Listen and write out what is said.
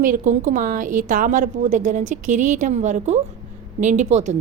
మీరు కుంకుమ ఈ తామర పువ్వు దగ్గర నుంచి కిరీటం వరకు నిండిపోతుంది.